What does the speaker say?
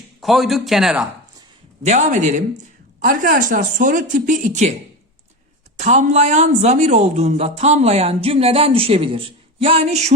Koyduk kenara. Devam edelim. Arkadaşlar, soru tipi 2. Tamlayan zamir olduğunda tamlayan cümleden düşebilir. Yani şu.